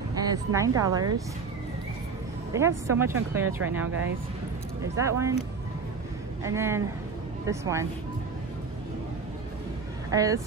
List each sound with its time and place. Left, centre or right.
0.2 s speech: centre
2.5 s speech: centre
4.9 s speech: centre
6.4 s speech: centre
10.1 s speech: centre